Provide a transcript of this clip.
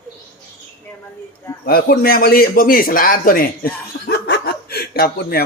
แม่มะลิจ้ะ คุณแม่มะลิ บ่มีสระอาตัวนี้ ครับ คุณแม่